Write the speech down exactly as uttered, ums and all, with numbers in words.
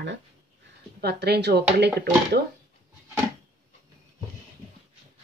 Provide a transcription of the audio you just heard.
അപ്പോൾ അത്രയും ചോപ്പറിലേക്ക് ഇട്ട് കൊടുത്തു.